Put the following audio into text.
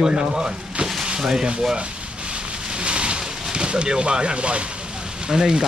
来，无啦，这一个500，一个500。按呢应该。